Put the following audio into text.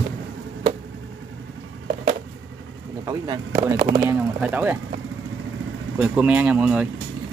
Cua này tối đây. Cua này cua me nha, hơi tối rồi. Cua này cua me nha mọi người.